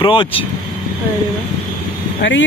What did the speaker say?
Approach. अरे।